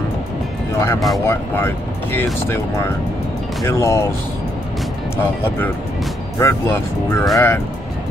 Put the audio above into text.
You know, I had my wife, my kids stay with my in-laws up in Red Bluff where we were at.